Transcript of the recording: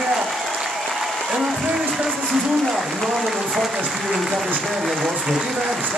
Im April nichts Besseres zu tun haben. Norman und Volker spielen im Café Schwer hier in Wolfsburg. Ihr Band.